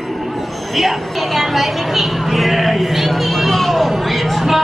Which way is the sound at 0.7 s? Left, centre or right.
Centre.